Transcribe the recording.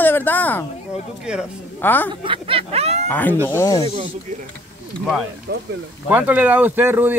De verdad. Cuando tú quieras. ¿Ah? Ay, no. Cuando tú quieras. Vaya. ¿Cuánto le da usted, Rudy?